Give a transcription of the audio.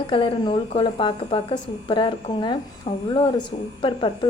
Colour நூல்கோலை பார்க்க பார்க்க சூப்பராக இருக்குங்க. அவ்வளோ ஒரு சூப்பர் பர்பிள்.